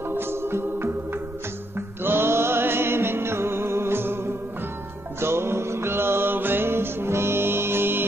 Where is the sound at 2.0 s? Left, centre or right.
Right.